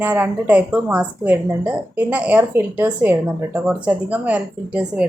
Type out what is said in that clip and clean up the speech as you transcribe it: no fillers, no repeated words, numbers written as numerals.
രണ്ട് type mask വരുന്നുണ്ട്. പിന്നെ എയർ ഫിൽറ്റേഴ്സ് വരുന്നുണ്ട് കേട്ടോ. കുറച്ചധികം എയർ ഫിൽറ്റേഴ്സ്.